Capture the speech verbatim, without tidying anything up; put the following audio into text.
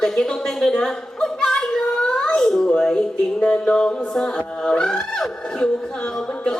แต่เจ๊ต้องเต้นด้วยนะ ได้เลย สวยจริงนะน้องสาว ผิวขาวมันกับ